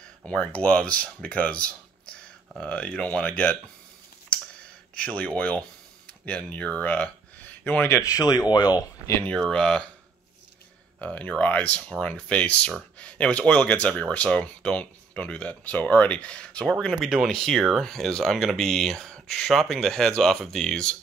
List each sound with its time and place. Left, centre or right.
0.2 s speech: centre
4.9 s speech: centre
7.9 s speech: left
9.2 s speech: centre
11.0 s speech: centre